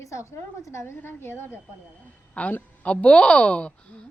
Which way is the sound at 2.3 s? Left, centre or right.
Left.